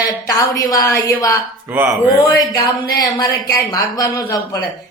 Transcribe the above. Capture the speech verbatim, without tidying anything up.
ટાવડી વાળા એવા. વાહ, ભાઈ. કોઈ ગામને અમારે ક્યાંય માગવા ન જવું પડે.